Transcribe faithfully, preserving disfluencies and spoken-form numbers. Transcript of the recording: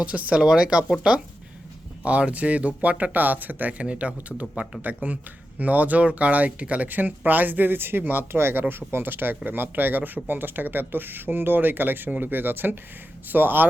হচ্ছে সালোয়ারের কাপড়টা। আর যে দোপাট্টাটা আছে দেখেন, এটা হচ্ছে দোপাট্টাটা, একদম নজর কাড়া একটি কালেকশন। প্রাইস দিয়ে দিচ্ছি মাত্র এগারোশো পঞ্চাশ টাকা করে। মাত্র এগারোশো পঞ্চাশ টাকাতে এত সুন্দর এই কালেকশনগুলো পেয়ে যাচ্ছেন। সো আর।